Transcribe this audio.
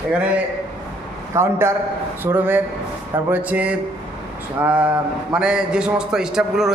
এখানে কাউন্টার শোরুমের, তারপর হচ্ছে মানে যে সমস্ত স্টাফগুলো।